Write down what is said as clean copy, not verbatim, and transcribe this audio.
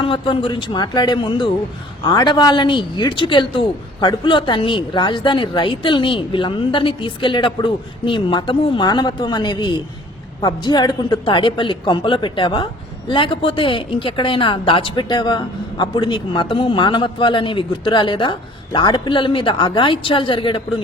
మానవత్వం గురించి మాట్లాడే ముందు ఆడవాళ్ళని ఈడ్చుకెళ్తూ కడుపులో తన్ని రాజధాని రైతుల్ని వీళ్ళందరినీ తీసుకెళ్లేటప్పుడు నీ మతము మానవత్వం అనేవి పబ్జీ ఆడుకుంటూ తాడేపల్లి కొంపలో పెట్టావా, లేకపోతే ఇంకెక్కడైనా దాచిపెట్టావా? అప్పుడు నీకు మతము మానవత్వాలు అనేవి గుర్తురాలేదా? ఆడపిల్లల మీద అఘాయిత్యాలు జరిగేటప్పుడు.